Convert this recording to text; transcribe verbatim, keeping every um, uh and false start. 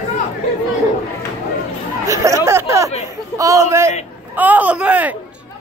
All of it. All of it. All of it.